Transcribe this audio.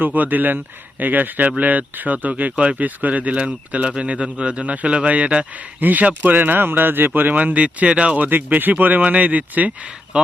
টুকু দিলেন, এই গ্যাস ট্যাবলেট শতকে কয় পিস করে দিলেন তেলাপিয়া নিধন করার জন্য? আসলে ভাই এটা হিসাব করে না, আমরা যে পরিমাণ দিচ্ছি এটা অধিক বেশি পরিমাণেই দিচ্ছি।